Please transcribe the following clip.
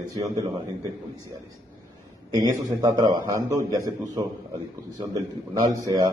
De los agentes policiales. En eso se está trabajando, ya se puso a disposición del tribunal, se ha